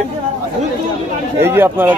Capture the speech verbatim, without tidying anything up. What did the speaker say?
এই যে আপনারা।